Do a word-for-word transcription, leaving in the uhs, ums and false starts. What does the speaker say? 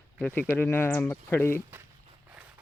જેથી કરીને મગફળી.